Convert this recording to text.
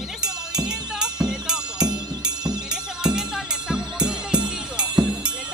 En ese movimiento le toco. En ese movimiento le saco un poquito y sigo. Le